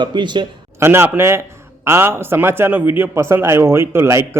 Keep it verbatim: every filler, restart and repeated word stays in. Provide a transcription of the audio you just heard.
Appeal છે. અને આપણે આ સમાચારનો વિડીયો પસંદ આવ્યો હોય તો લાઈક.